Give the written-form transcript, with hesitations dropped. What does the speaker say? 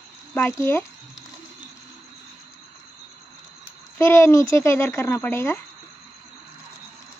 बाकी है। फिर ये नीचे का इधर करना पड़ेगा।